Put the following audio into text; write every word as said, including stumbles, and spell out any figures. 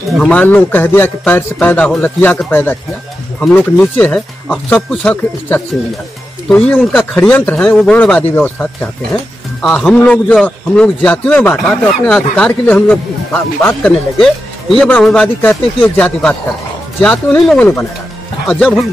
हमारे लोग कह दिया कि पैर से पैदा हो, लतिया कर पैदा किया, हम लोग नीचे है और सब कुछ हक उसका छीन लिया। तो ये उनका षड्यंत्र है, वो वर्णवादी व्यवस्था चाहते हैं। आ, हम लोग जो हम लोग जातियों में बांटा तो अपने अधिकार के लिए हम लोग बा, बात करने लगे। ये ब्राह्मणवादी कहते हैं कि ये जातिवाद करते हैं, जाति उन्हीं लोगों ने बनाया। और जब हम।